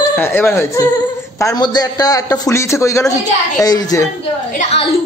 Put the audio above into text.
হ্যাঁ এবার হয়েছে। তার মধ্যে একটা একটা ফুলিয়েছে, কই গেল? এই যে এটা আলু।